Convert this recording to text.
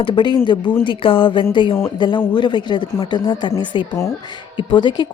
மற்றபடி இந்த பூந்திக்காய், வெந்தயம் இதெல்லாம் ஊற வைக்கிறதுக்கு மட்டும்தான் தண்ணி சேர்ப்போம். இப்போதைக்கு.